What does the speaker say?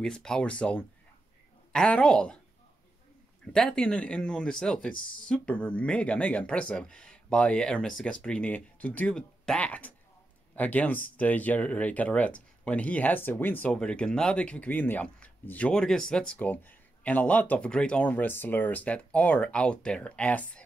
His power zone at all. That in on itself is super mega mega impressive by Ermes Gasparini to do that against Jerry Cadorette when he has the wins over Gennady Kvikvinia, Georgi Svetskov, and a lot of great arm wrestlers that are out there as